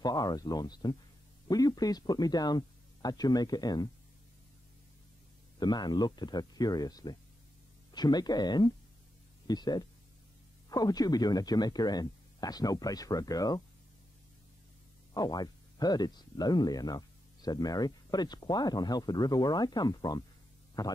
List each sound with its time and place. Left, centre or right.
0.0 s speech: centre
5.6 s speech: centre
15.1 s speech: centre